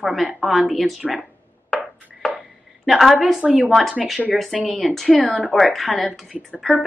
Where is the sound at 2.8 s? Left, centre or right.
Centre.